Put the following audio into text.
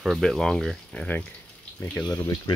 For a bit longer, I think. Make it a little bit crispy.